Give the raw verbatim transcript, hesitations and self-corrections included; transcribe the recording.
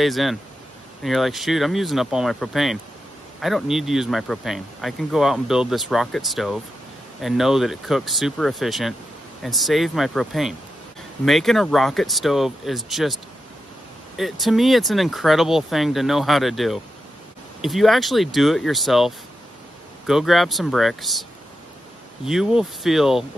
Days in and you're like, shoot, I'm using up all my propane. I don't need to use my propane. I can go out and build this rocket stove and know that it cooks super efficient and save my propane. Making a rocket stove is just, it, to me, it's an incredible thing to know how to do. If you actually do it yourself, go grab some bricks, you will feel